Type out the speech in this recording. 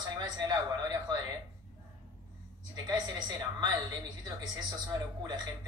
Animales en el agua, no debería joder, ¿eh? Si te caes en escena, mal, ¿eh? ¿Viste lo que es eso? Es una locura, gente.